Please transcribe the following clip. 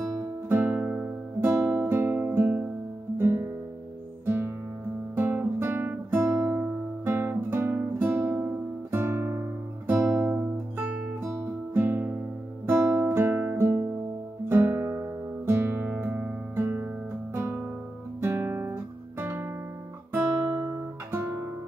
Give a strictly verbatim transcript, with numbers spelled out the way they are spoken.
(no speech)